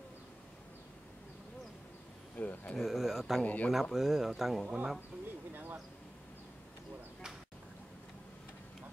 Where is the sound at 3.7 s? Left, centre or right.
Centre.